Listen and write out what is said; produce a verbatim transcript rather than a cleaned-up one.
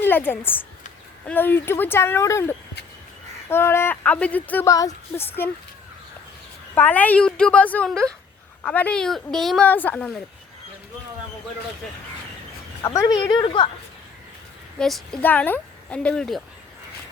Legends എന്ന YouTube ചാനലോടെ ഉണ്ട്. അതുപോലെ അഭിജിത്ത് ബാസ് ബിസ്കിൻ, പല യൂട്യൂബേഴ്സും ഉണ്ട്. അവർ ഗെയിമേഴ്സാണ് അന്നേരം. അപ്പോൾ ഒരു വീഡിയോ എടുക്കുക. ഗൈസ്, ഇതാണ് എന്റെ വീഡിയോ.